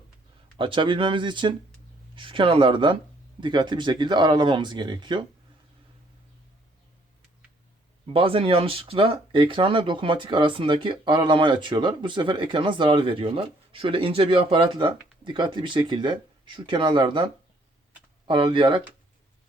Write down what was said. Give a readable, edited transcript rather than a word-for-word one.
Açabilmemiz için şu kenarlardan dikkatli bir şekilde aralamamız gerekiyor. Bazen yanlışlıkla ekranla dokunmatik arasındaki aralamayı açıyorlar. Bu sefer ekrana zarar veriyorlar. Şöyle ince bir aparatla dikkatli bir şekilde şu kenarlardan aralayarak.